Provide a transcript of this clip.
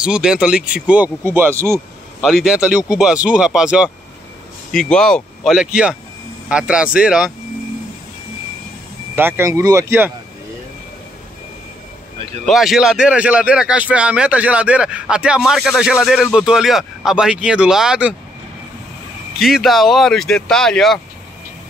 Azul dentro ali que ficou, com o cubo azul. Ali dentro ali o cubo azul, rapaz, ó. Igual, olha aqui, ó. A traseira, ó. Da canguru aqui, ó. Ó, a geladeira, a caixa de ferramenta, a geladeira. Até a marca da geladeira ele botou ali, ó. A barriquinha do lado. Que da hora os detalhes, ó.